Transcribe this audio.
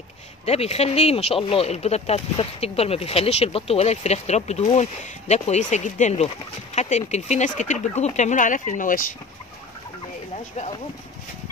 ده بيخلي ما شاء الله البيضة بتاعت الفرخ تكبر، ما بيخليش البط ولا الفراخ تربي دهون. ده كويسة جدا له. حتى يمكن في ناس كتير بتجيبه بتعمله عليها في المواشي. العيش بقى اهو.